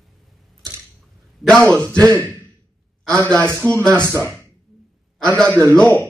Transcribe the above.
That was then under schoolmaster, under the law.